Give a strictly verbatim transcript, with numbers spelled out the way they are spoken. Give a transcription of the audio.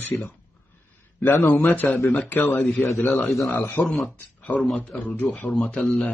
له، لأنه مات بمكة، وهذه فيها دلالة أيضا على حرمة حرمة الرجوع، حرمة.